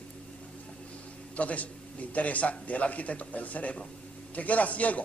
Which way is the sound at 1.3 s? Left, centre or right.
Left.